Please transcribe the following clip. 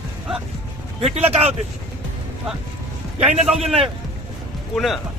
हा? भेटीला काय होते? हा? यायना जाऊ दिलं नाही. कोण?